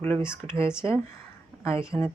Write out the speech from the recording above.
Biscuit হয়েছে। আর এখানে।